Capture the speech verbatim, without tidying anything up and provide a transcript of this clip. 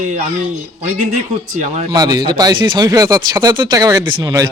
আমি অনেকদিন ধরেই খুঁজছি আমার একটা মাদি যে পাইছি, স্বামী ফেরত সাথে সাথে টাকা বাকি দিচ্ছেন মনে হয়।